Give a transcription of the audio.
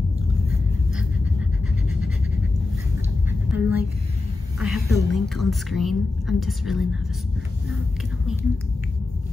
I'm like, I have the link on screen. I'm just really nervous. No, get away.